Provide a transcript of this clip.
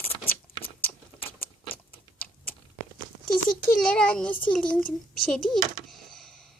Teşekkürler anne Selin'cim. Bir şey değil.